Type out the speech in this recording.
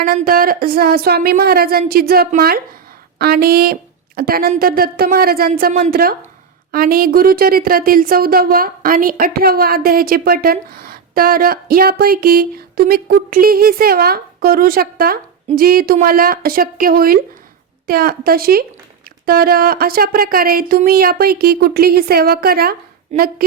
त्यानंतर स्वामी महाराजांची जपमाळ आणि त्यानंतर दत्त महाराजांचा मंत्र आणि गुरुचरित्रातील 14वा आणि 18वा अध्यायाचे पठण. तर यापैकी तुम्ही कुठलीही सेवा करू शकता जी तुम्हाला शक्य होईल त्या तशी. तर अशा प्रकारे तुम्ही यापैकी कुठलीही सेवा करा नक्की.